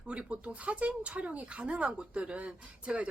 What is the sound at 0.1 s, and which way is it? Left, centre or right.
A woman's voice, right.